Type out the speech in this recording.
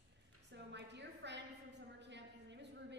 So my dear friend from summer camp, his name is Ruben.